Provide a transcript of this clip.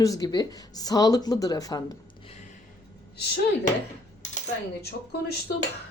Gibi sağlıklıdır efendim. Şöyle, ben yine çok konuştum.